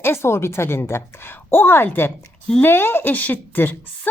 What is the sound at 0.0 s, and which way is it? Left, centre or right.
A woman's voice, left.